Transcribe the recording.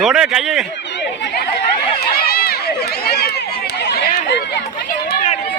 தொடு கையை.